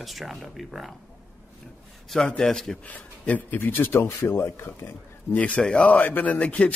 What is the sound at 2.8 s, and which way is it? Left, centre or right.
Speech, left.